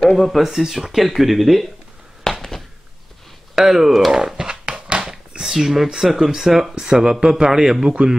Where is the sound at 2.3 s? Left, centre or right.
Centre.